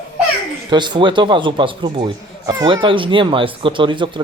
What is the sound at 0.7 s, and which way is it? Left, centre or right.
Speech, centre.